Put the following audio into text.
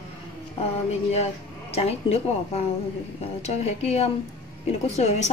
Mình tráng ít nước bỏ vào cho hết cái nước cốt dừa.